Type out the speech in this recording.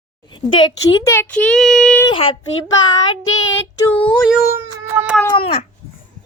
দেখি দেখি, happy birthday to you.